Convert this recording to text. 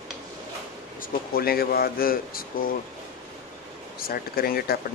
इसको खोलने के बाद इसको सेट करेंगे टैपर।